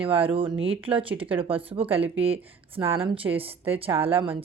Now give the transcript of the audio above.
వారు నీటిలో చిటికెడు పసుపు కలిపి స్నానం చేస్తే చాలా మంచిది.